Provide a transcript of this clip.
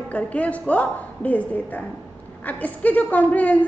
करके उसको भेज देता है। अब इसके जो कॉम्प्रिहेंसिव।